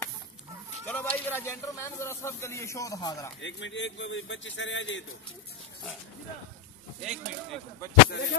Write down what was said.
चलो भाई जरा जेंटलमैन जरा सबके लिए शो दिखा जरा। एक मिनट, एक बच्चे सारे आ जाए तो। एक मिनट, एक बच्चे सारे।